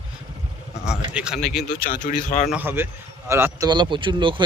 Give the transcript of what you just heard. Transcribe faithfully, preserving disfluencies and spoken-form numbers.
আর এখানে কিন্তু চাঁচুড়ি ধরানো হবে। আর রাত্রেবেলা প্রচুর লোক হয়ে।